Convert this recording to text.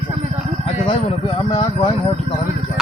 আচ্ছা, যাইব না তুই, আমি আগ আইন হ্যাঁ তারা।